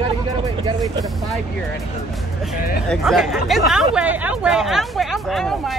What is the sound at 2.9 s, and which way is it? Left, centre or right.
Speech, centre.